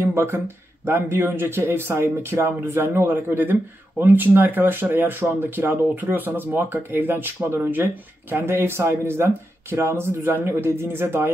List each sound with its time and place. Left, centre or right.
0.0 s speech: right